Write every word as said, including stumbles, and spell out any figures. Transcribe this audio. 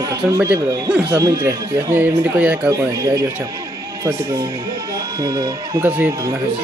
Solamente, pero o sea, muy tres. Ya mi ya acabó con él. Ya, adiós, chao. Suerte con nunca soy el personaje.